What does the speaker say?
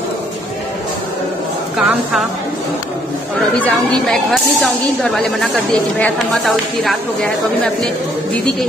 काम था। और अभी जाऊंगी मैं, घर नहीं जाऊंगी, घर वाले मना कर दिए कि भैयाथान मत आओ, इतनी रात हो गया है। तो अभी मैं अपने दीदी के।